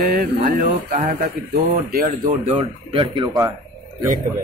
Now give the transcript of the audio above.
मान लो कहा का कि 2, 1.5, 2, 2, 1.5 किलो का। एक।